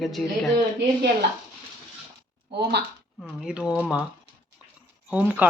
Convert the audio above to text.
ಜೀರಿಗೆ. ಇದು ಜೀರಿಗೆ ಅಲ್ಲ, ಓಮ. ಇದು ಓಮ, ಹೋಮ್.